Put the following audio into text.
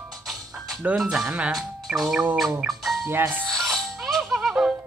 Đơn giản mà. Oh, yes.